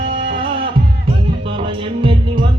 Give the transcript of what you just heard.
ಮೂರು ಸಲ MLA.